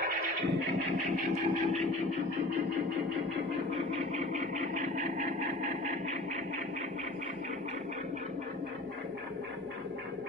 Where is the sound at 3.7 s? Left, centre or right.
Right.